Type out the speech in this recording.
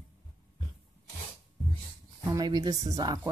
Oh, maybe this is aqua.